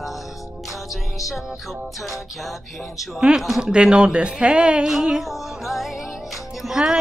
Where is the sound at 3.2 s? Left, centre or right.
Centre.